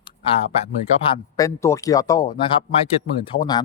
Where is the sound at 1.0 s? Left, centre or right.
Centre.